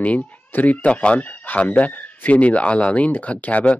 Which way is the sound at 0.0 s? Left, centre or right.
Left.